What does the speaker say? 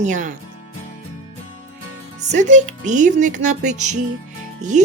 Сидить півник на печі, їсть.